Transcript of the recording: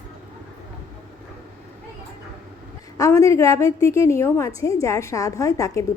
আমাদের গ্রামের দিকে নিয়ম আছে, যার স্বাদ হয় তাকে।